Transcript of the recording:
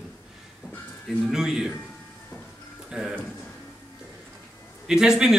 In the new year. It has been